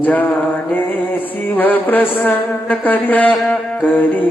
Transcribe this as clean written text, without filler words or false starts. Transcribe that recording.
જાને શિવ પ્રસન્ન કર્યા કરી.